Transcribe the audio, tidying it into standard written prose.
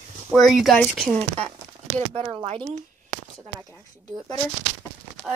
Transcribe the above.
Where you guys can get a better lighting, so then I can actually do it better.